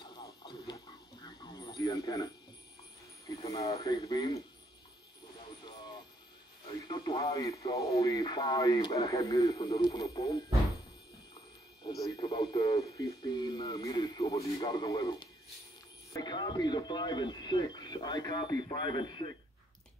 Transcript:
The antenna. It's on a hex beam. It's not too high, it's only 5.5 meters from the roof of the pole. And it's about 15 meters over the garden level. I copy the 5 and 6. I copy 5 and 6.